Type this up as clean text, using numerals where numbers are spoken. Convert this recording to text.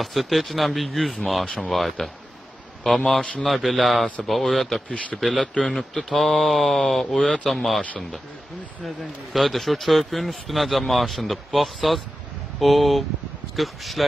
Deginən bir 100 maşın var idi. Bax, maşınlar beləsi, bax, oya da pişdi, belə dönübdü, ta oyacan maşındır. Qardaş, o körpünün üstünəcən maşındır. Baxsaz, o 40 pişlər.